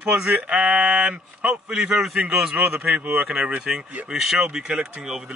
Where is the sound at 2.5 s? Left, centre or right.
Right.